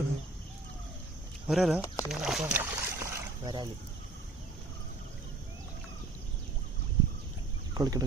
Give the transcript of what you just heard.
വരാലാ? വരാല്. കളിക്കട്ടെ.